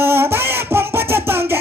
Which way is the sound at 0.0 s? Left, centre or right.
Right.